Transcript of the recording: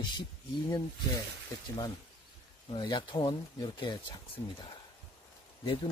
12년째 됐지만 약통은 이렇게 작습니다.